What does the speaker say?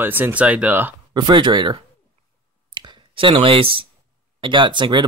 But it's inside the refrigerator. So anyways, I got Sangreal